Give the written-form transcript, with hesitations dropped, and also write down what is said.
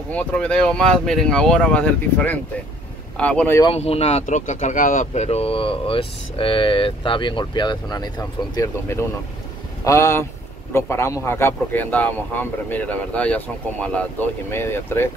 Con otro video más, miren, ahora va a ser diferente. Bueno, llevamos una troca cargada, pero está bien golpeada, es una Nissan Frontier 2001. Los paramos acá porque andábamos hambre, mire, la verdad ya son como a las 2:30, 3.